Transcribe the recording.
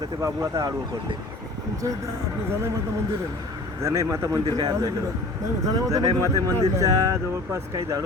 ते बाबू आता आडवं पडले. तुमचं इथं आपलं जनाई माता मंदिर आहे ना? जनाई माता मंदिर काय झालं? नाही, जनाई माता जनाई माता मंदिरच्या जवळपास काही झाडं.